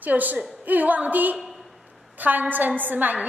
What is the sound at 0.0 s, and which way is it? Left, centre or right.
A woman's voice, right.